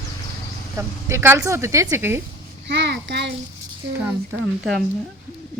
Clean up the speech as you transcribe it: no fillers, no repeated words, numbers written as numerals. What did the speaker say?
थांब, ते कालचं होतं तेच आहे का हे? हा, काल. थांब थांब थांब.